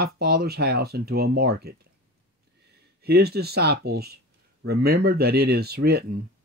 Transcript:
Father's house into a market." His disciples remembered that it is written,